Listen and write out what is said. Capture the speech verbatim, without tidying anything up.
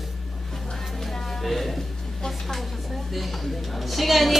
네. 버스 타고 오셨어요? 네. 시간이.